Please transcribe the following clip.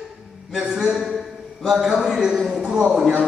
Mes frères, bagaburire umukuru wabo.